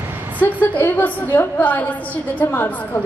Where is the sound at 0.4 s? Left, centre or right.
Left.